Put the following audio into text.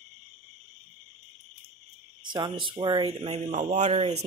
So I'm just worried that maybe my water is